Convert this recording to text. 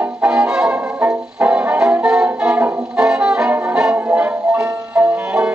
(no speech)